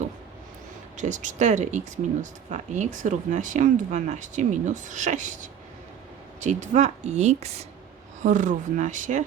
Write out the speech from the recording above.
Czyli jest 4x minus 2x równa się 12 minus 6. Czyli 2x równa się